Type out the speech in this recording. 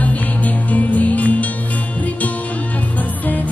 ביכורים. רימון אפרסק.